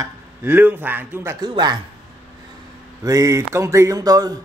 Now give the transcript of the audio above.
Lương phạt chúng ta cứ bàn, vì công ty chúng tôi.